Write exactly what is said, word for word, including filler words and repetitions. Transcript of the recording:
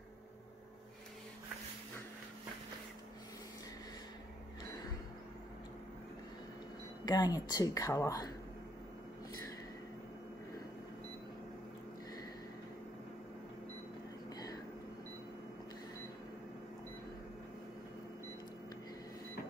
Going at two colour.